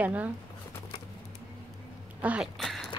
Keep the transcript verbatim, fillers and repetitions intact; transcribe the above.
樣啦。啊係。